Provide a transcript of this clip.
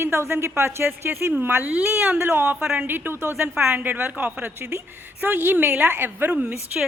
థౌసండ్కి purchase చేసి మళ్ళీ అందులో ఆఫర్ అండి, 2500 వరకు ఆఫర్ వచ్చింది. సో ఈ మేళా ఎవ్వరు మిస్.